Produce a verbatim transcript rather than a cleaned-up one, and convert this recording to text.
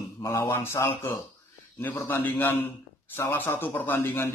Melawan Schalke. Ini pertandingan, salah satu pertandingan.